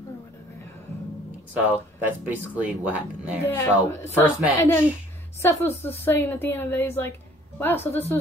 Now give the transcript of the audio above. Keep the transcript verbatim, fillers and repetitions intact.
Or whatever. So that's basically what happened there. Yeah, so, so first match. And then Seth was just saying at the end of it, he's like, wow, so this was